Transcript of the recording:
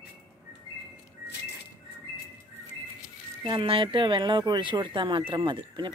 നന്നായിട്ട് വെള്ളമൊക്കെ ഒഴിച്ചു കൊടുത്താൽ മാത്രം മതി. പിന്നെ.